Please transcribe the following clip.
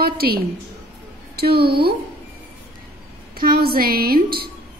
14, 2000.